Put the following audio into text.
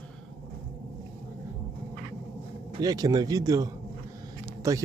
Як і на відео, так.